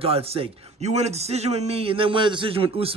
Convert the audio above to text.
God's sake. You win a decision with me and then win a decision with Usman.